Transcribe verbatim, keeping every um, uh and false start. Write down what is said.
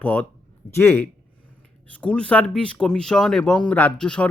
যে school service commission এবং রাজ্য সরকার।